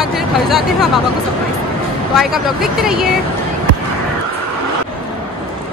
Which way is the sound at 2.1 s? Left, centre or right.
Centre.